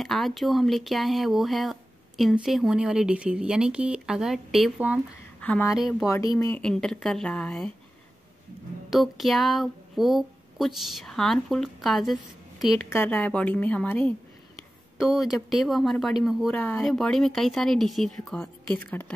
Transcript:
आज जो हम लेके आए हैं वो है इनसे होने वाली डिसीज़, यानी कि अगर टेपवर्म हमारे बॉडी में इंटर कर रहा है तो क्या वो कुछ harmful causes create कर रहा है बॉडी में हमारे। तो जब टेपवर्म हमारे बॉडी में हो रहा है, बॉडी में कई सारे डिसीज़ भी केस करता है।